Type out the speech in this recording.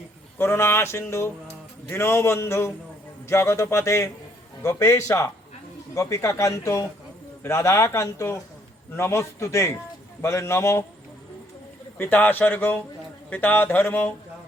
করুণা সিন্ধু দীনবন্ধু জগৎপতে গোপেশা গোপিকাকান্ত রাধাকান্ত নমস্তুতে। বলেন নম। পিতা স্বর্গ পিতা ধর্ম।